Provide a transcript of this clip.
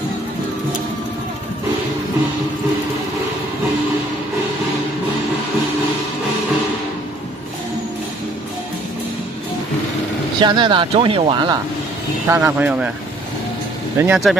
现在呢，终于完了，看看朋友们，人家这边。